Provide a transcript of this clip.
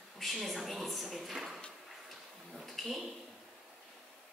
Musimy zamienić sobie tylko nutki.